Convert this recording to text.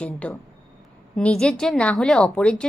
পর্যন্ত। নিজের জন্য না হলে অপরের জন্য।